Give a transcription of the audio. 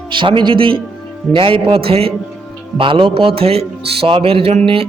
স্বামী যদি ন্যায় পথে, ভালো পথে সবের জন্যে।